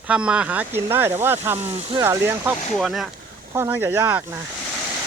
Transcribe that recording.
ทำมาหากินได้แต่ว่าทำเพื่อเลี้ยงครอบครัวเนี่ยค่อนข้างจะยากนะ